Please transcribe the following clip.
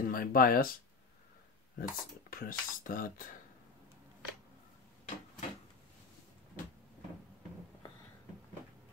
In my BIOS. Let's press start.